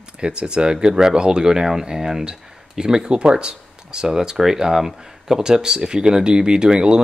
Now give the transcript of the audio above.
It's a good rabbit hole to go down, and you can make cool parts. So that's great. A couple tips if you're going to be doing aluminum.